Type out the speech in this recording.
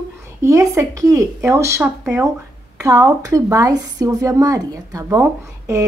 E esse aqui é o chapéu Country by Silvia Maria, tá bom?